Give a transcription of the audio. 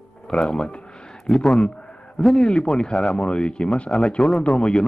Πράγματι. Λοιπόν, δεν είναι λοιπόν η χαρά μόνο δική μας, αλλά και όλων των ομογενών.